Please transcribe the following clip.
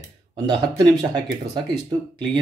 ಒಂದು 10 ನಿಮಿಷ ಹಾಕಿಟ್ರು ಸಾಕು, ಇಷ್ಟು ಕ್ಲೀನ್.